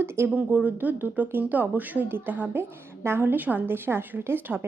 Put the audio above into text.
এবং গরুর দুধ দুটো কিন্তু অবশ্যই দিতে হবে, না হলে সন্দেশের আসল টেস্ট হবে।